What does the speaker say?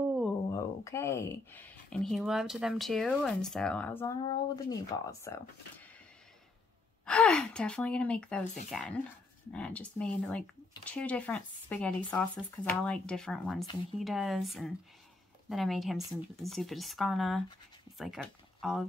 Okay. And he loved them too. And so I was on a roll with the meatballs. So definitely gonna make those again. I just made like two different spaghetti sauces because I like different ones than he does. And then I made him some zuppa toscana. It's like a olive